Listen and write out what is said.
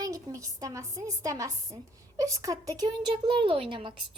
Gitmek istemezsin, istemezsin. Üst kattaki oyuncaklarla oynamak istiyorsun.